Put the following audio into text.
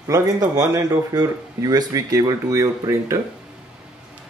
Plug in the one end of your USB cable to your printer.